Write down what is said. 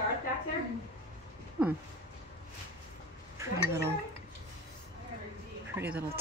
Pretty little.